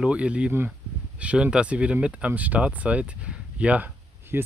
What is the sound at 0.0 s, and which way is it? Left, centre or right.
Speech, centre.